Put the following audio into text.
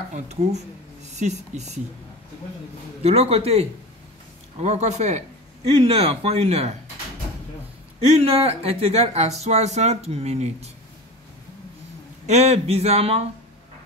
On trouve 6 ici. De l'autre côté, on va encore faire une heure, point une heure. Une heure est égale à 60 minutes. Et bizarrement,